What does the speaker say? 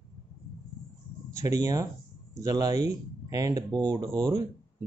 छड़ियाँ जलाई, and board और।